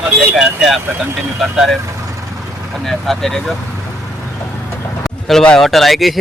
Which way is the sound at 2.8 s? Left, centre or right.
Centre.